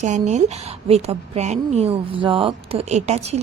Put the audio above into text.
Channel with a brand new vlog. তো এটা ছিল।